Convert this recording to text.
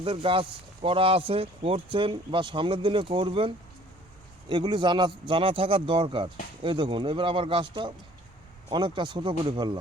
গাছ করা আছে, করছেন বা সামনের দিনে করবেন, এগুলি জানা জানা থাকার দরকার। এই দেখুন, এবার আবার গাছটা অনেকটা ছোটো করে ফেললাম।